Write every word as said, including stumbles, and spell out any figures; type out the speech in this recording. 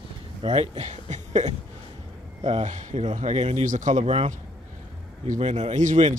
Right? uh, you know, I can't even use the color brown. He's wearing a, he's wearing.